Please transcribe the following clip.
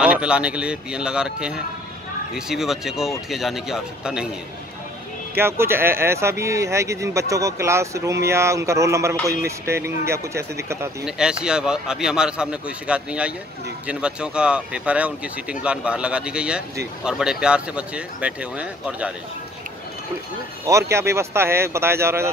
पानी पिलाने के लिए पीएन लगा रखे हैं, किसी भी बच्चे को उठ के जाने की आवश्यकता नहीं है। क्या कुछ ऐसा भी है कि जिन बच्चों को क्लास रूम या उनका रोल नंबर में कोई मिस्टेकिंग या कुछ ऐसी दिक्कत आती है? नहीं, ऐसी अभी हमारे सामने कोई शिकायत नहीं आई है। जिन बच्चों का पेपर है उनकी सीटिंग प्लान बाहर लगा दी गई है और बड़े प्यार से बच्चे बैठे हुए हैं और जा रहे हैं। और क्या व्यवस्था है बताया जा रहा है?